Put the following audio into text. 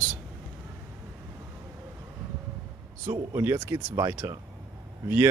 So, und jetzt geht's weiter. Wir